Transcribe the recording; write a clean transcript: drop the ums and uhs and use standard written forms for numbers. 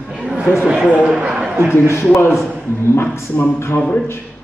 First of all, it ensures maximum coverage.